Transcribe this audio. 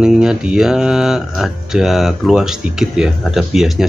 Ininya dia ada keluar sedikit ya, ada biasnya.